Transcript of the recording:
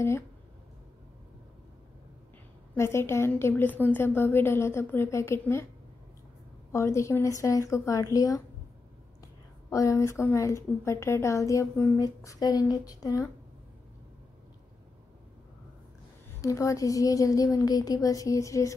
वैसे 10 table spoon से above भी डाला था पूरे पैकेट में। और देखिए मैंने इस तरह इसको काट लिया और हम इसको मेल्ट बटर डाल दिया, मिक्स करेंगे अच्छी तरह। ये बहुत इजी है, जल्दी बन गई थी। बस ये।